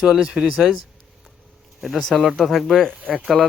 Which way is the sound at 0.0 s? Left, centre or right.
Centre.